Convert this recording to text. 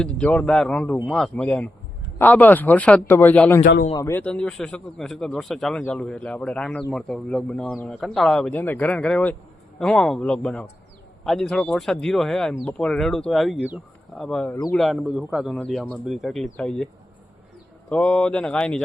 જોરદાર રોંઢું, મસ્ત મજાનું. આ બસ વરસાદ તો ભાઈ ચાલુ ને ચાલુ, હમણાં 2-3 દિવસ સતત ને સતત વરસાદ ચાલુ ને ચાલુ છે, એટલે આપણે ટાઈમ નથી મળતો બ્લોગ બનાવવાનો. કંટાળો આવે, જેને ઘરે ને ઘરે હોય હું આમાં બ્લોગ બનાવું. આજે થોડોક વરસાદ ધીરો છે, એમ બપોરે રેડું તો આવી ગયું હતું. આ લુગડા ને બધું સુકાતું નથી, આમાં બધી તકલીફ થાય છે. તો જેને કાંઈ નહીં.